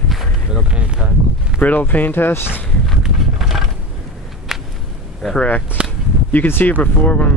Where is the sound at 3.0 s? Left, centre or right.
Centre.